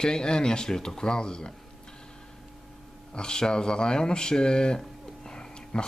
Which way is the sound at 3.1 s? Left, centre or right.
Left.